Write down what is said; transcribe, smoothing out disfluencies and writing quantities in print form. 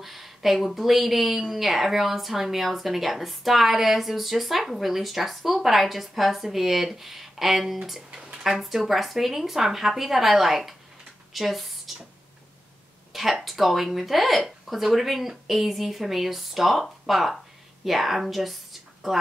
They were bleeding. Everyone was telling me I was going to get mastitis. It was just like really stressful, but I just persevered and I'm still breastfeeding. So I'm happy that I like just kept going with it, because it would have been easy for me to stop. But yeah, I'm just glad.